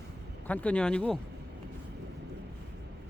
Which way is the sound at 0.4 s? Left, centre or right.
Centre.